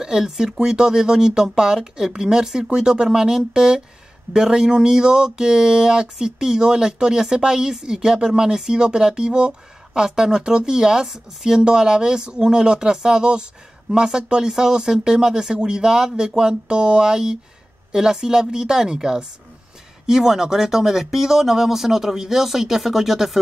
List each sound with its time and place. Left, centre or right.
0.0 s speech: centre